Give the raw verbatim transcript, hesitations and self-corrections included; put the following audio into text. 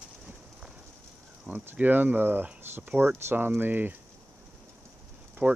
Once again, the supports on the port.